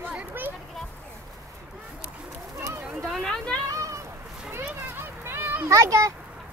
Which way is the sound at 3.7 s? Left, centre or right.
Right.